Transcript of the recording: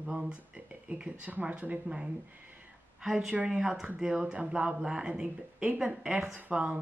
Want ik, zeg maar, toen ik mijn huidjourney had gedeeld en bla bla. En ik ben echt van.